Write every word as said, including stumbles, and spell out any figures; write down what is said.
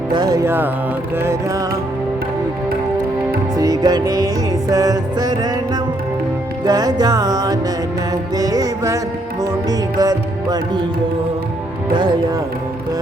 தயாகரா. ஸ்ரீ கணேச சரணம் கஜானன தேவர் முனிவர் பணியோ தயாகரா.